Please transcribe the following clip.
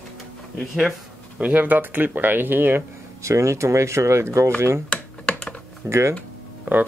We have that clip right here, so you need to make sure that it goes in good.